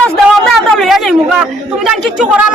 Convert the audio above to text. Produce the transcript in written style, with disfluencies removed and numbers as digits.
দেও, আমরা আমরা লইয়া যাই মুগা, তুমি জান কিচ্ছু করা।